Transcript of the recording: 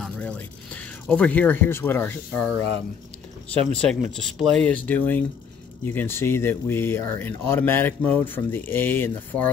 Really. Over here, here's what our 7-segment display is doing. You can see that we are in automatic mode from the A in the far